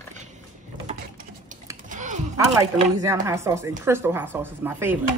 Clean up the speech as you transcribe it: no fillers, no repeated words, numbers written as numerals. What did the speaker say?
I like the Louisiana hot sauce, and Crystal hot sauce is my favorite.